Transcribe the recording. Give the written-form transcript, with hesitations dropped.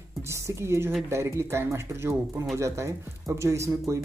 जिससे कि ये जो है डायरेक्टली काइनमास्टर जो ओपन हो जाता है। अब जो इसमें कोई